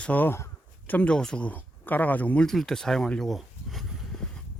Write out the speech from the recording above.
그래서 점적호수 깔아가지고 물 줄 때 사용하려고.